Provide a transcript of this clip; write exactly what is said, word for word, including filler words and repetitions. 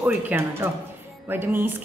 ഒഴിക്കുകയാണ് കേട്ടോ. Vitamin E.